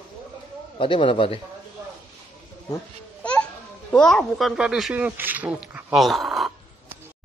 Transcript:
Pade mana Pade? Hah? Wah, bukan Pade sini. Oh.